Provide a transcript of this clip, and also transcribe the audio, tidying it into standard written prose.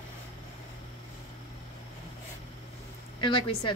And like we said,